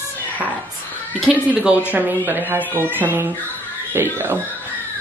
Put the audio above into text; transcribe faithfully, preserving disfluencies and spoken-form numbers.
Hat. You can't see the gold trimming, but it has gold trimming. There you go.